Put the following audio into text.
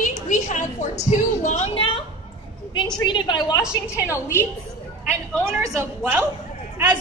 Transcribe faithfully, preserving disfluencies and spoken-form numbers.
We have for too long now been treated by Washington elites and owners of wealth as